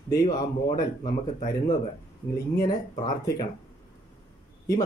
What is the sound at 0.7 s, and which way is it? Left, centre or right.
Speech, left.